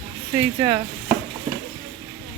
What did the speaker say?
Caesar.